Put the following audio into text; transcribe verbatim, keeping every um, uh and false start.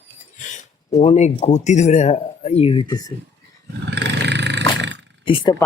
অনেক গতি ধরে ই হইতেছে। তিস্তা।